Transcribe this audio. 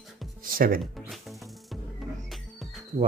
7.